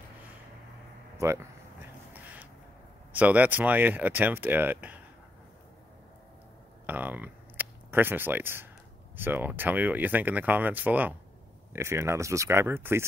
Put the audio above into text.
But so that's my attempt at Christmas lights. So tell me what you think in the comments below. If you're not a subscriber, please.